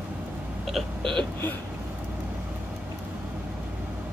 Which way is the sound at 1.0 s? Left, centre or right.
Right.